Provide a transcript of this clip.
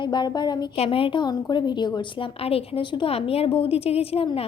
বারবার আমি ক্যামেরাটা অন করে ভিডিও করছিলাম। আর এখানে শুধু আমি আর বৌদি জেগেছিলাম না।